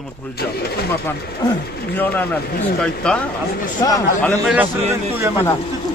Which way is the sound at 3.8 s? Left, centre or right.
Centre.